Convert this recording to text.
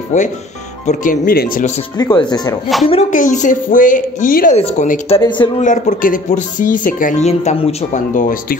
Fue porque miren, se los explico desde cero. Lo primero que hice fue ir a desconectar el celular porque de por sí se calienta mucho cuando estoy